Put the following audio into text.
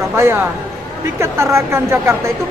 Surabaya. Tiket Tarakan Jakarta itu.